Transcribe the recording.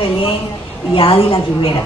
Belén y a Ádila Rivera.